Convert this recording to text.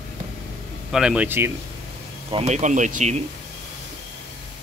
Con này 19. Có mấy con 19.